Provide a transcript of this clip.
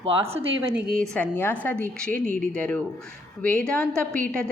ವಾಸುದೇವನಿಗೆ ಸನ್ಯಾಸ ದೀಕ್ಷೆ ನೀಡಿದರು. ವೇದಾಂತ ಪೀಠದ.